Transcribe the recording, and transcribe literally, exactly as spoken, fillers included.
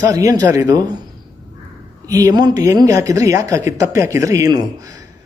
Sir, ಏನು sir ಇದು? ಈ ಅಮೌಂಟ್ ಹೆಂಗೆ ಹಾಕಿದ್ರೆ, ಯಾಕೆ ಹಾಕಿದ್, ತಪ್ಪಿ ಹಾಕಿದ್ರೆ ಏನು?